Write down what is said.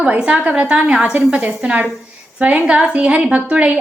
వైశాఖ వ్రతాన్ని ఆచరింపచేస్తున్నాడు. స్వయంగా శ్రీహరి భక్తుడై